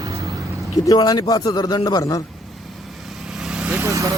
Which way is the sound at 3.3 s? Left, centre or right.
Centre.